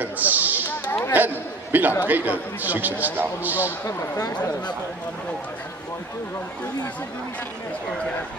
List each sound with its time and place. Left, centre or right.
0.0 s a sound: right
1.1 s speech: right
3.8 s speech: left